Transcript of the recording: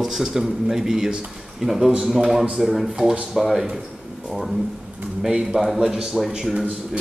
System maybe is, you know, those norms that are enforced by or made by legislatures.